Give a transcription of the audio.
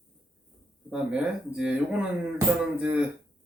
그 다음에 이제 요거는 일단은 이제